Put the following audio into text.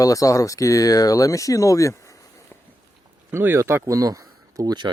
Велесагровські леміші нові. Ну і отак воно виходить.